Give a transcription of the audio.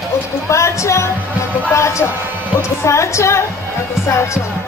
От копача на копача, от косача на косача.